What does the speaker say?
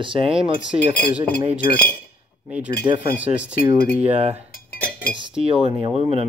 The same. Let's see if there's any major differences to the steel and the aluminum.